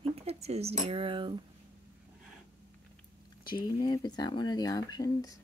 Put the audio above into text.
I think that's a 0 G nib. Is that one of the options?